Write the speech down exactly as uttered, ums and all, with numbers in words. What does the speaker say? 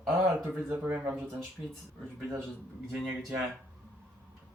A, ale tu widzę, powiem wam, że ten szpic już widzę, że gdzieniegdzie.